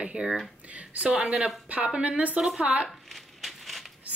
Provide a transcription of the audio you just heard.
Here. So I'm gonna pop them in this little pot.